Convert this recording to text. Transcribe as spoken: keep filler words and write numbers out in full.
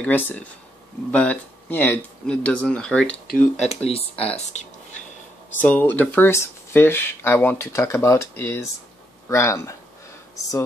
Aggressive. But yeah, it, it doesn't hurt to at least ask. So the first fish I want to talk about is Ram. So.